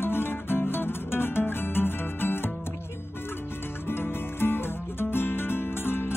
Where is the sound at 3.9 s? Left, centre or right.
Left.